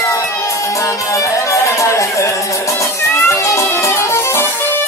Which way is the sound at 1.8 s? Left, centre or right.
Left.